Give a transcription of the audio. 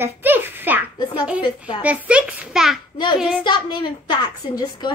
The fifth fact. That's not the fifth fact. The sixth fact. No, just stop naming facts and just go